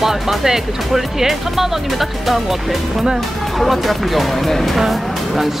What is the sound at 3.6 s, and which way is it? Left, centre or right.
Speech, centre.